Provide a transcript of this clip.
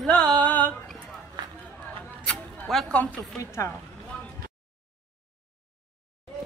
Look. Welcome to Freetown.